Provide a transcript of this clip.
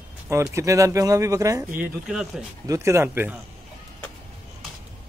और कितने दांत पे होगा अभी बकरा है? ये दूध के दांत पे है। दूध के दांत पे है। हाँ।